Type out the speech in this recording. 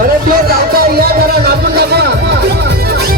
परत या जरा नाचून दाखवा.